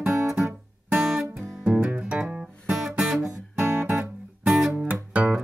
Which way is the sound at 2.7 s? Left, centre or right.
Centre.